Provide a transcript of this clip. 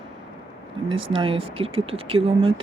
Не знаю, скільки тут кілометрів.